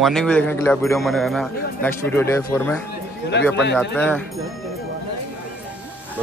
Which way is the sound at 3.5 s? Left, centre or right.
Left.